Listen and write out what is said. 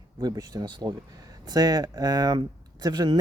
Вибачте на слові. Це вже не.